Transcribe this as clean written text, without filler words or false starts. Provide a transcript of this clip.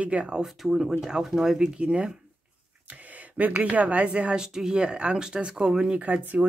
Wege auftun und auch neu beginne. Möglicherweise hast du hier Angst, dass Kommunikation